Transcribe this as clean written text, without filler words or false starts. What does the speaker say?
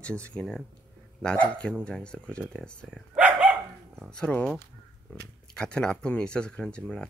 진숙이는 나주 개농장에서 구조되었어요. 서로 같은 아픔이 있어서 그런지 몰라.